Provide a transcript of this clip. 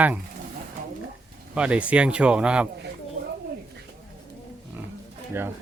าง ก็ได้เสี่ยงโชคเนาะครับ เดี๋ยว